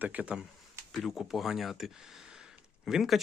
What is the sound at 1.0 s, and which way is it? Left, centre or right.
Speech, centre.